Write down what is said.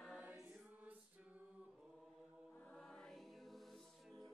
I used to hold.